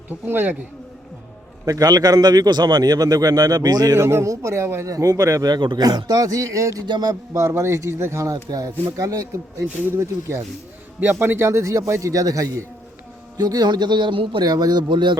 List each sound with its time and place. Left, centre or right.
0.3 s speech: right
1.6 s a man's voice: right
3.9 s speech: right
6.8 s music: right
7.3 s speech: right
13.3 s a man's voice: right